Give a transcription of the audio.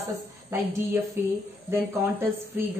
Like DFA, then contours free.